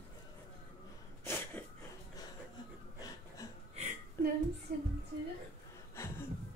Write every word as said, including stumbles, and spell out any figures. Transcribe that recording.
Nan sin cu.